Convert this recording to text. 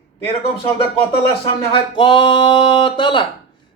এরকম শব্দ কতলার সামনে হয় কতলা।